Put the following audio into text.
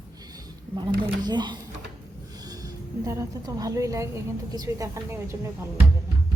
বারান্দায় গিয়ে দাঁড়াতে তো ভালোই লাগে, কিন্তু কিছুই দেখার নেই, ওই জন্যই ভালো লাগে না।